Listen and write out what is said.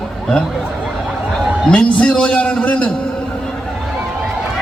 ഏ? മിൻസി റോയ് ആരാണ്? ഇവിടെ ഉണ്ട്.